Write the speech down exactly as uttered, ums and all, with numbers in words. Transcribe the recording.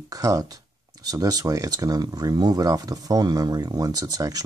Cut. So this way it's gonna remove it off of the phone memory once it's actually.